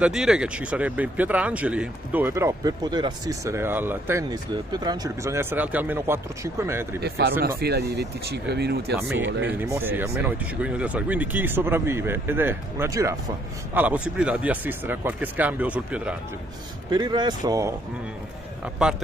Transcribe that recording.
Da dire che ci sarebbe il Pietrangeli, dove però per poter assistere al tennis del Pietrangeli bisogna essere alti almeno 4-5 metri. E fare una fila di 25 minuti al sole. Minimo, sì, almeno 25 minuti al sole. Quindi chi sopravvive ed è una giraffa ha la possibilità di assistere a qualche scambio sul Pietrangeli. Per il resto, a parte